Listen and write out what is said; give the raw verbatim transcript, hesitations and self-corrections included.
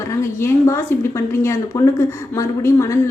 வர்றாங்க. ஏன் பாஸ் இப்படி பண்ணுறீங்க? அந்த பொண்ணுக்கு மறுபடியும் மனநிலை.